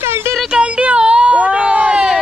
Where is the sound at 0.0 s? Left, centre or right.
Right.